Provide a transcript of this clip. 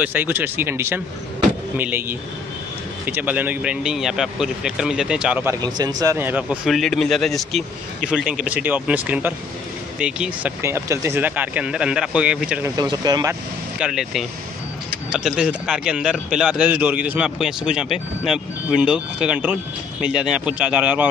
ऐसा ही कुछ इसकी कंडीशन मिलेगी। पीछे बलेनो की ब्रांडिंग, यहाँ पे आपको रिफ्लेक्टर मिल जाते हैं, चारों पार्किंग सेंसर, यहाँ पे आपको फ्यूल लीड मिल जाता है जिसकी fuel tank capacity आप अपने स्क्रीन पर देख ही सकते हैं। अब चलते हैं सीधा कार के अंदर। अंदर आपको क्या फीचर्स मिलते हैं उन सब के बारे में बात कर लेते हैं। अब चलते हैं सीधा कार के अंदर। पहले बात करें इस डोर की, तो इसमें आपको ऐसे कुछ यहाँ पे विंडो के कंट्रोल मिल जाते हैं। आपको चार चार।